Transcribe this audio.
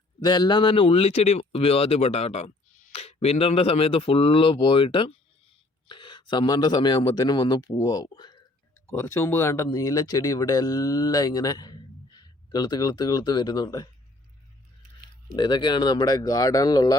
ഇതെല്ലാം തന്നെ ഉള്ളിച്ചെടി വിഭാഗത്തിൽപ്പെട്ട കേട്ടോ. വിന്ററിന്റെ സമയത്ത് ഫുള്ള് പോയിട്ട് സമ്മറിന്റെ സമയമാകുമ്പോഴത്തേനും വന്ന് പൂവാവും. കുറച്ച് മുമ്പ് കണ്ട നീലച്ചെടി ഇവിടെ എല്ലാം ഇങ്ങനെ കിളുത്ത് കിളുത്ത് കിളുത്ത് വരുന്നുണ്ട്. ഇതൊക്കെയാണ് നമ്മുടെ ഗാർഡനിലുള്ള.